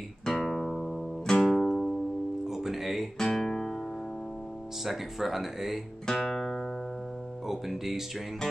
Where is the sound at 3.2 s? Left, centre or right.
Centre.